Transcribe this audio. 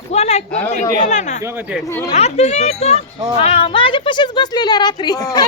कोण आहे? कोणतरी बोला ना. हा, तुम्ही इथं? हा, माझ्यापाशीच बसलेल्या रात्री.